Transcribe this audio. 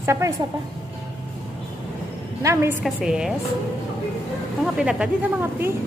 Isa pa, isa pa. Na-amaze ka, sis? Mga pila ta? Di na mga pi.